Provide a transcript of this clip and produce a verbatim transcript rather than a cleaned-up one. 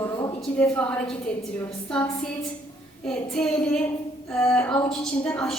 İki defa hareket ettiriyoruz. Taksit. Evet, T eli e, avuç içinden aşağı.